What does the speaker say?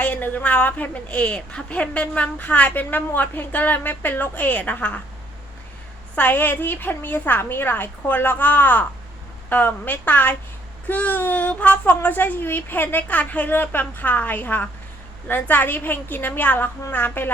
อย่านึกนะว่าเพนเป็นเอดส์ถ้าเพนเป็นแวมไพร์เป็นแม่มดเพนก็เลยไม่เป็นโรคเอดส์อะค่ะ สาเหตุที่เพนมีสามีหลายคนแล้วก็ ไม่ตาย คือพ่อฟงก็ช่วยชีวิตเพนด้วยการให้เลือดแวมไพร์ค่ะ หลังจากที่เพนกินน้ำยาล้างห้องน้ำไป